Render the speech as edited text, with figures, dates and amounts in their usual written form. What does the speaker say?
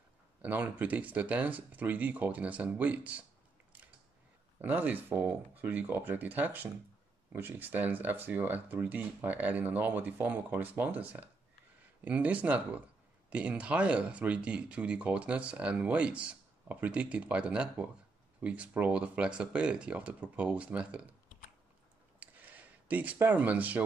and only predicts the dense 3D coordinates and weights. Another is for 3D object detection, which extends FCOS3D by adding a novel deformable correspondence head. In this network, the entire 3D, 2D coordinates and weights are predicted by the network to explore the flexibility of the proposed method. The experiments show